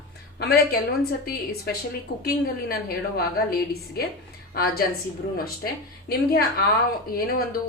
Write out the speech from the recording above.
ಆಮೇಲೆ ಕೆಲವೊಂದು ಸತಿ ಎಸ್ಪೆಷಲಿ ಕುಕ್ಕಿಂಗಲ್ಲಿ ನಾನು ಹೇಳುವಾಗ ಲೇಡೀಸ್ಗೆ, ಜೆಂಟ್ಸ್ ಇಬ್ರು ಅಷ್ಟೇ, ನಿಮಗೆ ಆ ಏನೋ ಒಂದು.